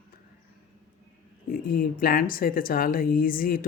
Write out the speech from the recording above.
ఈ ప్లాంట్స్ అయితే చాలా ఈజీ.